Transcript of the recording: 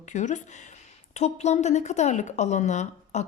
Bakıyoruz. Toplamda ne kadarlık alana